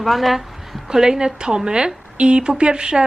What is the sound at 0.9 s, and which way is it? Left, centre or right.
A woman's voice, centre.